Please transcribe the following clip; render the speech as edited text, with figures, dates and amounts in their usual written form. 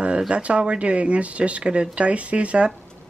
That's all we're doing is just going to dice these up.